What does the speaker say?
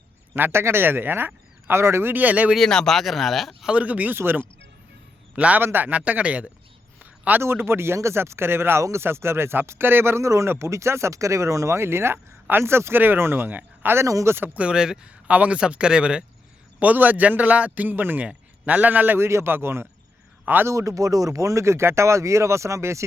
நட்டம் கிடையாது. ஏன்னா அவரோட வீடியோ எல்லா வீடியோ நான் பார்க்குறனால அவருக்கு வியூஸ் வரும், லாபம் தான், நட்டம் கிடையாது. அது விட்டு போட்டு எங்கள் சப்ஸ்கிரைபர் அவங்க சப்ஸ்கிரைபருங்கிற ஒன்று பிடிச்சா சப்ஸ்கிரைபர் பண்ணுவாங்க, இல்லைன்னா அன்சப்ஸ்கிரைபர் பண்ணுவாங்க. அதென்ன உங்கள் சப்ஸ்கிரைபர் அவங்க சப்ஸ்கிரைபரு? பொதுவாக ஜென்ரலாக திங்க் பண்ணுங்கள், நல்ல நல்ல வீடியோ பார்க்கணும். அது விட்டு போட்டு ஒரு பொண்ணுக்கு கெட்டவா வீரவசனம் பேசி.